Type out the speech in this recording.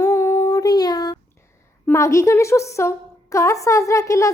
मोरया. माघी गणेशोत्सव का साजरा केला?